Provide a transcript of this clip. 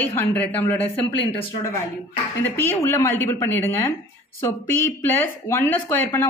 100 நம்மளோட simple இன்ட்ரெஸ்டோட value. இந்த பியை உள்ள மல்டிபிள் பண்ணிடுங்க. So B plus ஒன்னை ஸ்கொயர் பண்ணால்.